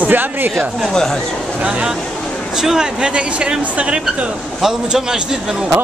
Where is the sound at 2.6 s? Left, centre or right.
Centre.